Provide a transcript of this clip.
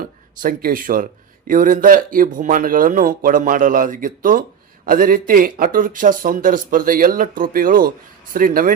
ಸಂಕೇಶ್ವರ್ ಇವರಿಂದ ಈ ಬಹುಮಾನಗಳನ್ನು ಕೊಡಮಾಡಲಾಗಿತ್ತು. ಅದೇ ರೀತಿ ಆಟೋ ರಿಕ್ಷಾ ಸೌಂದರ್ಯ ಸ್ಪರ್ಧೆ ಎಲ್ಲ ಟ್ರೋಫಿಗಳು ಶ್ರೀ ನವೀನ್.